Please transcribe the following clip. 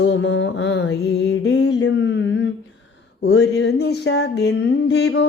ആയിടിലും ഒരു നിശാഗന്ധി.